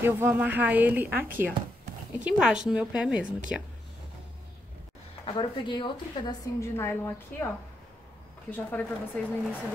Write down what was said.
Eu vou amarrar ele aqui, ó. Aqui embaixo, no meu pé mesmo, aqui, ó. Agora eu peguei outro pedacinho de nylon aqui, ó, que eu já falei pra vocês no início.